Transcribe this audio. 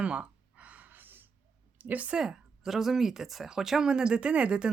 Нема. І все. Зрозумійте це. Хоча в мене дитина, і дитина.